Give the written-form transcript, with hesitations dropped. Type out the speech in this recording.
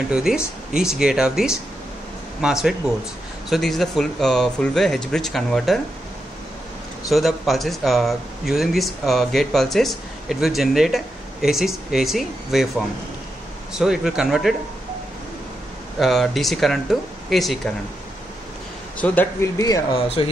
To this each gate of these MOSFET boards. So this is the full wave H bridge converter. So the pulses, using these gate pulses, it will generate AC waveform. So it will convert it DC current to AC current. So that will be so.